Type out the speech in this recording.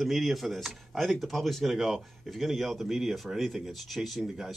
The media for this. I think the public's going to go, if you're going to yell at the media for anything, it's chasing the guys.